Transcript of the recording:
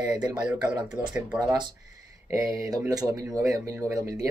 Del Mallorca durante dos temporadas, 2008-2009, 2009-2010.